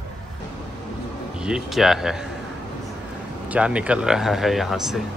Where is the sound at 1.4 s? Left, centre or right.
Centre.